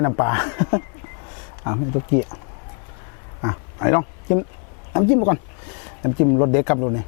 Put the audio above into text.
น้ำปลา อ่ะ แม่ตุ๊กกี้ อ่ะ ไอ้ลองจิ้มน้ำจิ้มก่อน น้ำจิ้มรสเด็ดครับรสนี้